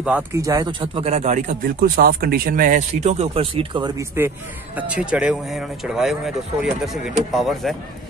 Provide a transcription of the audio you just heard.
बात की जाए तो छत वगैरह गाड़ी का बिल्कुल साफ कंडीशन में है। सीटों के ऊपर सीट कवर भी इस पे अच्छे चढ़े हुए हैं, इन्होंने चढ़वाए हुए हैं दोस्तों। और ये अंदर से विंडो पावर्स है।